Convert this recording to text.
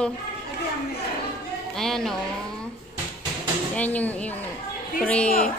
Ayan o. Yan yung free.